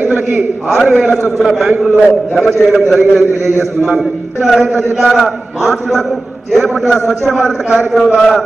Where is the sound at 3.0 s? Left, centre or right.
Right.